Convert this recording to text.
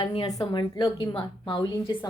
असं म्हटलं की माऊलींची.